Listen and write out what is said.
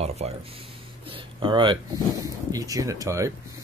Modifier. All right, each unit type.